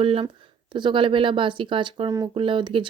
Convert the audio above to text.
করলাম। তো সকালবেলা বাসি কাজকর্মগুলো ওদিকে।